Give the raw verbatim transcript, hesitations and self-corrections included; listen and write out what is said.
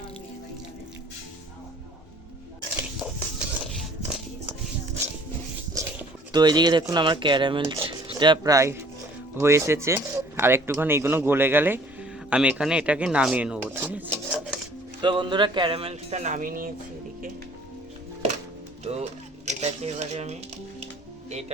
তো এদিকে দেখুন আমার ক্যারামেলটা প্রায় হয়ে এসেছে, আর একটুখানি এগুলো গলে গেলে আমি এখানে এটাকে নামিয়ে নেবো, ঠিক আছে। তো বন্ধুরা ক্যারামেলটা নামিয়ে নিয়েছি এদিকে। তো এটাকে এবারে আমি এটা।